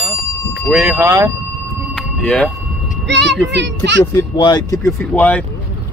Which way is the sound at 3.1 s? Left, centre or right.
Right.